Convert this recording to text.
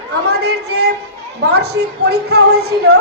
আমাদের যে বার্ষিক পরীক্ষা হয়েছিল।